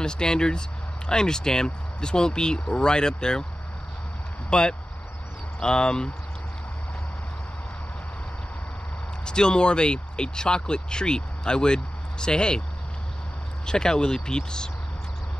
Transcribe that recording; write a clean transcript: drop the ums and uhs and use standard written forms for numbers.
Of standards, I understand this won't be right up there, but still more of a chocolate treat. I would say, hey, check out Willie Pete's.